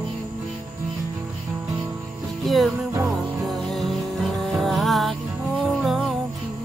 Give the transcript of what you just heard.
Just give me one thing I can hold on to.